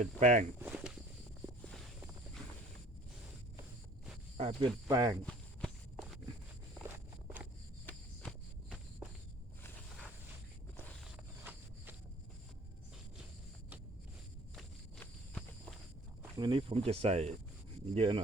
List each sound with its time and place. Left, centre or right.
0.0 s speech: right
0.6 s walk: centre
4.4 s speech: right
4.9 s speech: centre
5.2 s walk: centre
9.0 s walk: centre
11.5 s a sound: centre
14.5 s walk: centre
16.4 s speech: right